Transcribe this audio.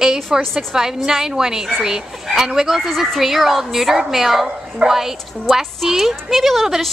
A4659183. And Wiggles is a 3-year-old neutered male, white, Westie, maybe a little bit of